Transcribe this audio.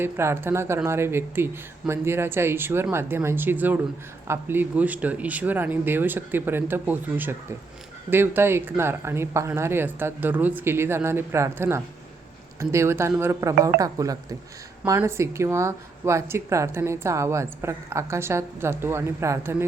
प्रार्थना करणारे व्यक्ती मंदिराच्या ईश्वर माध्यमांशी जोडून आपली गोष्ट ईश्वर आणि देवशक्तीपर्यंत पोहोचवू शकते. देवता ऐकणार आणि पाहणारे असतात. दररोज केली जाणारी प्रार्थना देवतांवर प्रभाव टाकू लागते. मानसिक किंवा वाचिक प्रार्थनेचा आवाज आकाशात जातो आणि प्रार्थने.